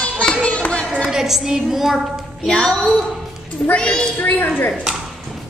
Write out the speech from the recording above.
The record, I just need more. No. Record's 300.